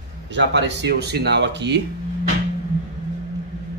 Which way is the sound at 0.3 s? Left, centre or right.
Right.